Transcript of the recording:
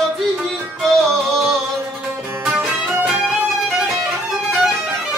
Τσιγιστόν.